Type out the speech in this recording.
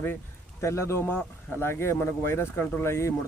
తెల్లదోమ అలాగే మనకు వైరస్ కంట్రోల్ అయ్యి.